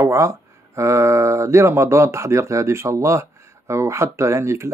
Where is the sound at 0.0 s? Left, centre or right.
Right.